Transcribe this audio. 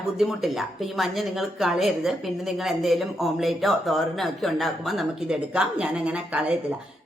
ബുദ്ധിമുട്ടില്ല. അപ്പൊ ഈ മഞ്ഞ നിങ്ങൾ കളയരുത്. പിന്നെ നിങ്ങൾ എന്തെങ്കിലും ഓംലേറ്റോ തോരനോ ഒക്കെ ഉണ്ടാക്കുമ്പോൾ നമുക്കിതെടുക്കാം. ഞാനങ്ങനെ കളയത്തില്ല.